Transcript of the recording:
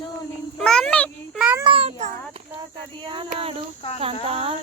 తదియానాడు Kanthala.